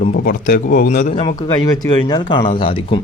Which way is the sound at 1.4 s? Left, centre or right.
Centre.